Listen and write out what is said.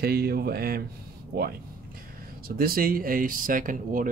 K over M y. So this is a second order.